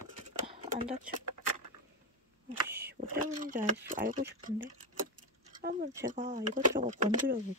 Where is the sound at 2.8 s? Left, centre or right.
Centre.